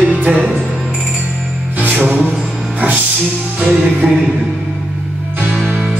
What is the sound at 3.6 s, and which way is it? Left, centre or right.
Music, right.